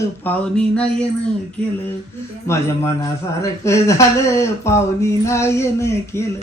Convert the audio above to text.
पाहुणी ना येणं केलं, माझ्या मनासारखं झालं, पाहुणी ना येणं केलं.